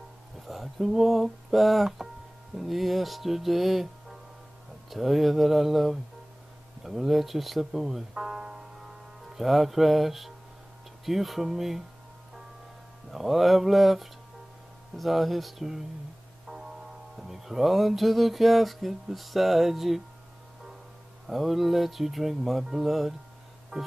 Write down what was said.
If I could walk back into yesterday, I'd tell you that I love you, never let you slip away. The car crash took you from me. Now all I have left is our history. Let me crawl into the casket beside you. I would let you drink my blood. If